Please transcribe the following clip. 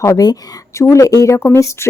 হবে। চুল এইরকমই।